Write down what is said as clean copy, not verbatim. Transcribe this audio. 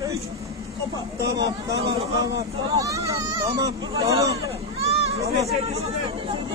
Tamam, tamam, tamam. Tamam, tamam. Tamam.